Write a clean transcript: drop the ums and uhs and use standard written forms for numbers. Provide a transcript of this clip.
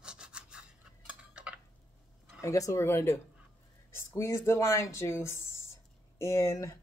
And guess what we're going to do? Squeeze the lime juice in.